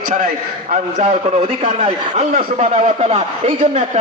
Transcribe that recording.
ইচ্ছা নাই, আর যাওয়ার কোনো অধিকার নাই। আল্লাহ সুবহানাহু ওয়া তাআলা এই জন্য একটা।